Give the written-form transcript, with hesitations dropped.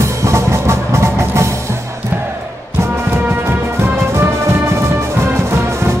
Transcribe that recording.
(no speech)